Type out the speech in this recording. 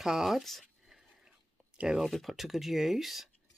cards. They will be put to good use.